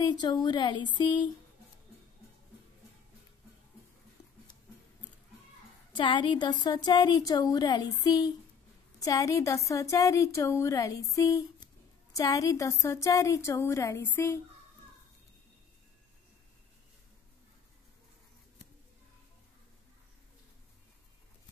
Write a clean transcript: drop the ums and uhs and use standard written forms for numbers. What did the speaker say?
44। 4 10 4 44। 4 10 4 44। 4 10 4 44।